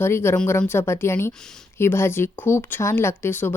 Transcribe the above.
गरम गरम चपाती आणि ही भाजी खूप छान लागते सोबत.